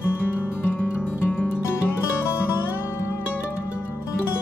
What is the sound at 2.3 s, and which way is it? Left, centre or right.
Music, left.